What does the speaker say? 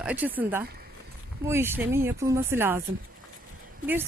Açısından bu işlemin yapılması lazım. Bir